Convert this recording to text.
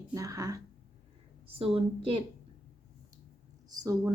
นะคะ 07 0